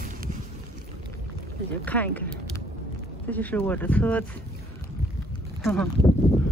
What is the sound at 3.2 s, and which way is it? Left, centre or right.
Speech, centre.